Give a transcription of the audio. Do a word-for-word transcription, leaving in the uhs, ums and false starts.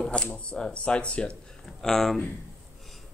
Have enough uh, sites yet. Um,